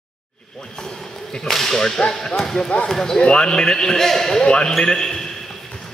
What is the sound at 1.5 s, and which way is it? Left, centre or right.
Speech, centre.